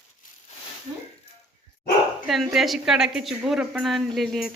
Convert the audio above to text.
त्यानंतर अशी कडाक्याची बोरं पण आणलेली आहेत.